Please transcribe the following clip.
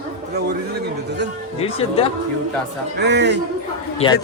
तुला ओरिजिनल घेऊन देतो चल. 150 द्या. क्यूट असा. ए. या.